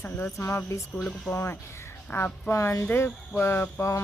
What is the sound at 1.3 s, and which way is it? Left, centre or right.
Speech, left.